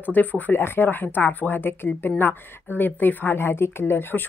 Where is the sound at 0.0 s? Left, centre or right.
Left.